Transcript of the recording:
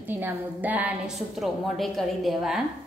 તેના મુદ્દા અને સૂત્રો મોઢે કરી દેવા.